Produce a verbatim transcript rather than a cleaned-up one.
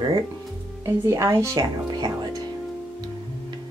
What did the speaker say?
Is the eyeshadow palette.